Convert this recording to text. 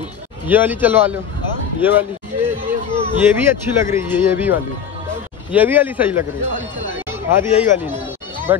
ये वाली चलवा लो, ये वाली, ये भी अच्छी लग रही है, ये भी वाली सही लग रही है। हाँ तो यही वाली ले लो। बट।